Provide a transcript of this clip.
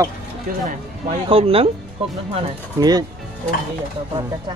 ជឿណា ហូបហ្នឹង ហូបហ្នឹងមកណា ងាយ អូងាយទៅប្រាប់ចាស់។